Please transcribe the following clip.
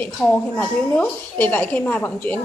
Bị khô khi mà thiếu nước. Vì vậy khi mà vận chuyển.